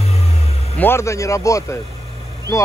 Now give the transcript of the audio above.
Морда не работает. Ну,